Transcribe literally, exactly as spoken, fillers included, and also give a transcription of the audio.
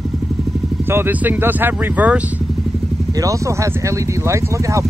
So this thing does have reverse. It also has L E D lights. Look at how